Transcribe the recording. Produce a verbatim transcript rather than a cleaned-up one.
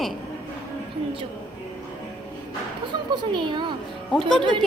반죽. 포송포송해요. 어떤 느낌?